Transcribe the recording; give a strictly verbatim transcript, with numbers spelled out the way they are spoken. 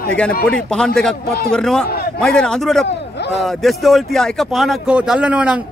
ඒ කියන්නේ පොඩි පහන් දෙකක් පත්තු කරනවා. මම හිතන්නේ අඳුරට දෙස්දෝල් තියා එක පහනක් හෝ දල්වනවා නම්.